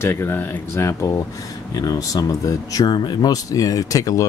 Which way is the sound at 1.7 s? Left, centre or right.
Left.